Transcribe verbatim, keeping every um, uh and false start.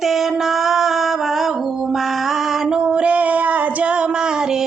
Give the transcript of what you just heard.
તે નવ માનું રે આજ મારે.